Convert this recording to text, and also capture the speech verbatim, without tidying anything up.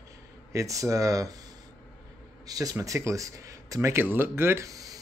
It's, uh, it's just meticulous to make it look good.